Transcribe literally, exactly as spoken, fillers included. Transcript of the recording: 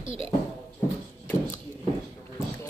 Eat it.